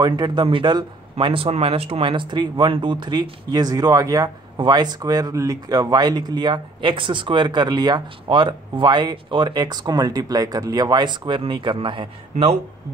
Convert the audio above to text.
Point at the middle, -1 -2 -3 1 2 3, ये 0 आ गया। Y square लिख लिया, एक्स स्क्वायर कर लिया और y और x को मल्टीप्लाई कर लिया, y square नहीं करना है। नाउ.